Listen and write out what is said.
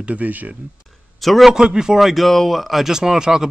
Division. So real quick before I go, I just want to talk